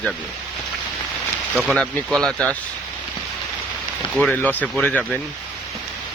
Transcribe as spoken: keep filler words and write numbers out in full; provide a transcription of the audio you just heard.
যাবে। তখন আপনি কলা চাষ করে লসে পড়ে যাবেন।